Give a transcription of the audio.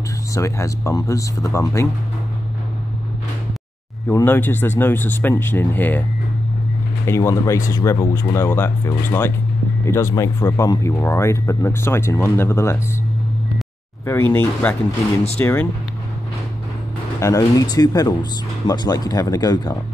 So it has bumpers for the bumping. You'll notice there's no suspension in here. Anyone that races Rebels will know what that feels like. It does make for a bumpy ride, but an exciting one nevertheless. Very neat rack and pinion steering, and only two pedals, much like you'd have in a go-kart.